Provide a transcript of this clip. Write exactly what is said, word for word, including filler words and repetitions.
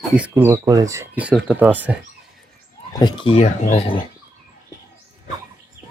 School বা college কিছু একটা তো আছে, কি আমরা জানি।